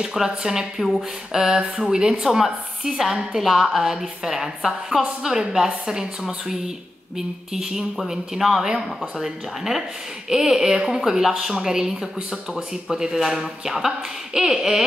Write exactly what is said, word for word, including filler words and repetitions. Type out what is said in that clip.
Circolazione più eh, fluida, insomma si sente la eh, differenza. Il costo dovrebbe essere insomma sui venticinque ventinove, una cosa del genere, e eh, comunque vi lascio magari il link qui sotto così potete dare un'occhiata. E eh,